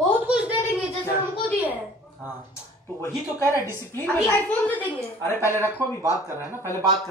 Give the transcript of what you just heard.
बहुत कुछ दे देंगे जैसे हमको दिए हैं। हाँ तो वही तो कह रहे हैं, डिसिप्लिन। अभी आईफोन दे देंगे। अरे पहले रखो, अभी बात कर रहे हैं ना, पहले बात।